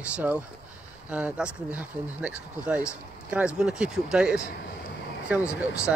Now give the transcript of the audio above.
So that's going to be happening in the next couple of days. Guys, we're going to keep you updated. Fiona's a bit upset.